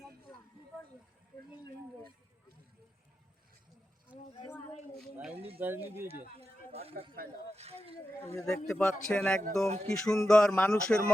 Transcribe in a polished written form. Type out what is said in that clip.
এই যে দেখতে পাচ্ছেন একদম কি সুন্দর মানুষের।